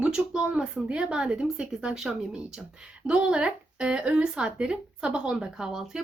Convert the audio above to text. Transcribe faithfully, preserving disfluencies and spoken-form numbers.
Buçuklu olmasın diye ben dedim sekizde akşam yemeği yiyeceğim. Doğal olarak e, öğün saatlerim sabah onda kahvaltı.